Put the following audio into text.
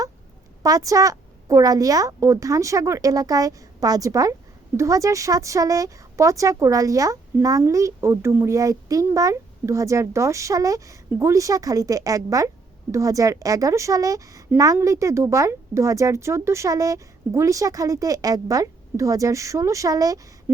পাচা কোরালিয়া ও ধানসাগর এলাকায় ৫ বার, ২০০৭ সালে পচা কোরালিয়া, নাংলি ও ডুমুরিয়ায় ৩ বার, ২০১০ সালে গুলিশাখালীতে একবার, ২০১১ সালে নাংলিতে দুবার, ২০১৪ সালে গুলিশাখালীতে একবার, ২০১৬ সালে।